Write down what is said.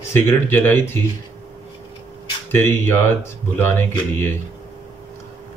Cigarette जलाई थी तेरी याद भुलाने के लिए।